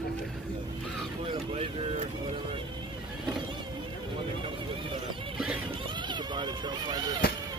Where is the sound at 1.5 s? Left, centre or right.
Right.